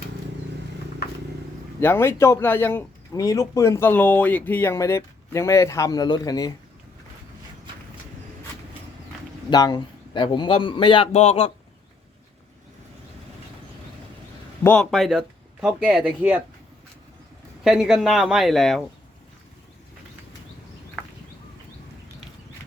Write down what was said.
ยังไม่จบนะยังมีลูกปืนสโลว์อีกที่ยังไม่ได้ทำนะรถคันนี้ ดัง แต่ผมก็ไม่อยากบอกหรอก บอกไปเดี๋ยวเท่าแก่จะเครียด แค่นี้ก็หน้าไหม้แล้ว